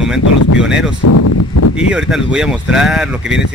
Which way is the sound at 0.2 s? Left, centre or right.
Left.